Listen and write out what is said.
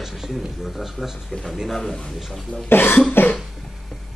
Sesiones de otras clases que también hablan de esa flauta.